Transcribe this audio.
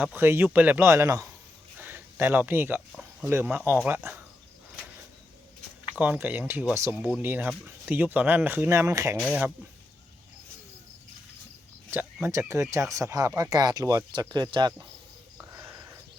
ครับเคยยุบไปเรียบร้อยแล้วเนาะ แต่รอบนี้ก็เริ่มมาออกละ ก้อนก็ยังถือว่าสมบูรณ์ดีนะครับ ที่ยุบตอนนั้นคือหน้ามันแข็งเลยครับ มันจะเกิดจากสภาพอากาศหรือว่าจะเกิดจาก